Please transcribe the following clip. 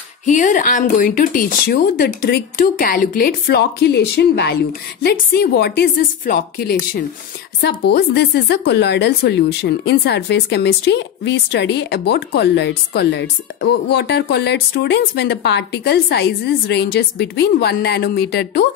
Here I am going to teach you the trick to calculate flocculation value. Let's see what is this flocculation. Suppose this is a colloidal solution. In surface chemistry, we study about colloids. What are colloids, students? When the particle sizes ranges between 1 nanometer to